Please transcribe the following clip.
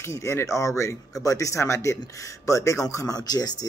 In it already, but this time I didn't. But they're gonna come out just